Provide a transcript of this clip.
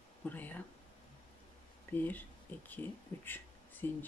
Buraya 1 2 3 zincir.